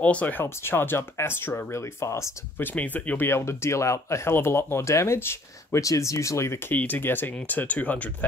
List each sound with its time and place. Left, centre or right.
0.0 s speech: left
0.4 s speech: left
2.6 s speech: left
3.3 s speech: left
5.8 s speech: left
6.7 s speech: left